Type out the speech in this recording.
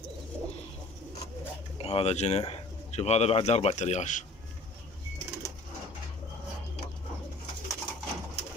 وهذا جنح، شوف هذا بعد 4 رياش.